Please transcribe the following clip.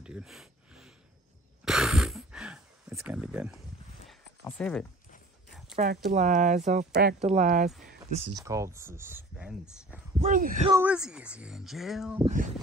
Dude. It's gonna be good. I'll save it. Fractalize, I'll fractalize. This is called suspense. Where the hell is he? Is he in jail?